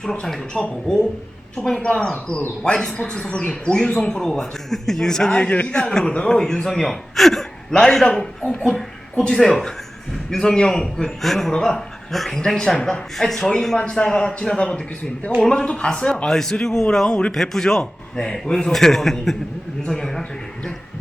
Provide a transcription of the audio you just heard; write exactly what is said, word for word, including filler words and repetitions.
초록창에도 쳐보고 쳐보니까 그 와이지 스포츠 소속인 고윤성 프로가 치는 거예요. 윤성이 얘기를. 라이라 그러더라고. 윤성이 형 라이라고 꼭 고, 고치세요. 윤성이 형 그 고윤성 프로가 정말 굉장히 친합니다. 아니 저희만 친하가 친하다고 느낄 수 있는데 어, 얼마 전에 또 봤어요. 아, 쓰리고랑 우리 베프죠. 네, 고윤성 프로님, 윤성이 형이랑 저희 베프인데.